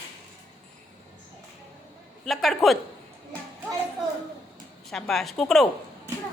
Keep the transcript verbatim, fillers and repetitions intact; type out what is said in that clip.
લક્કડખોદ. શાબાશ. કુકડો.